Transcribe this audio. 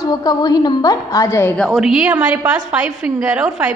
वो का वो ही नंबर आ जाएगा। और ये हमारे पास 5 फिंगर और 5।